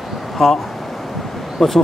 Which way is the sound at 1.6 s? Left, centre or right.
Centre.